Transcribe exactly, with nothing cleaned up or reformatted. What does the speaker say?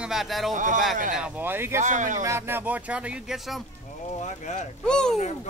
About that old tobacco right. now, boy. You get some in your mouth now, boy. Charlie, you get some? Oh, I got it. Woo!